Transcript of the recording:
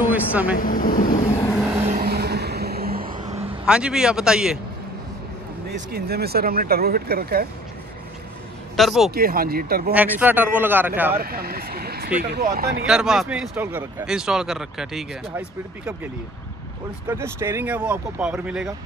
हूँ इस समय। हाँ जी भैया बताइए। हमने इसकी इंजन में सर हमने टर्बो फिट कर रखा है। टर्बो? के हाँ जी, turbo extra turbo लगा रखा है। हमने इसके लिए। ठीक है। टर्बो आता नहीं है, टर्बो इसमें इंस्टॉल कर रखा है। इंस्टॉल कर रखा है, ठीक है। High speed pickup के लिए। और इसका जो स्टीयरिंग है वो आपको पावर मिलेगा।